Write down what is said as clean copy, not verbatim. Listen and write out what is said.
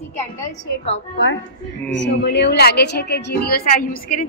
Candle છે ટોપ પર. સો મને એવું લાગે છે કે જે દિવસ આ યુઝ કરે.